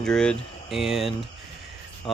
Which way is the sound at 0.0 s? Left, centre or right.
Centre.